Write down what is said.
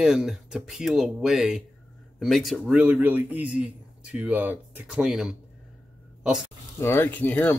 To peel away. It makes it really, really easy to clean them. All right, can you hear them?